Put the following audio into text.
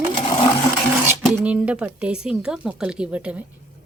దీని నిండా పట్టేసి ఇంకా మొక్కలకి ఇవ్వటమే.